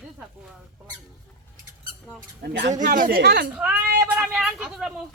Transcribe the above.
এবার আমি আনছি।